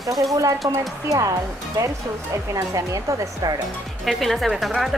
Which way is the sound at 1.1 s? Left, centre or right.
Right.